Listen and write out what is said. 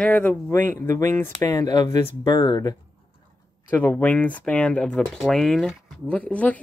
Compare the wingspan of this bird to the wingspan of the plane. Look.